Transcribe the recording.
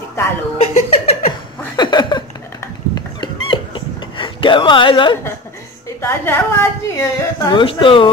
Calor. Quer mais, né? E tá geladinho. Gostou.